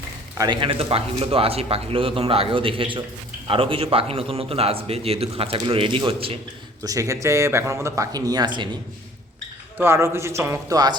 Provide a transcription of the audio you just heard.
আর এখানে তো পাখিগুলো তো আছেই, পাখিগুলো তো তোমরা আগেও দেখেছো। আরও কিছু পাখি নতুন নতুন আসবে, যেহেতু খাঁচাগুলো রেডি হচ্ছে, তো সেক্ষেত্রে এখনও পর্যন্ত পাখি নিয়ে আসেনি। তো আরও কিছু চমক তো আছে।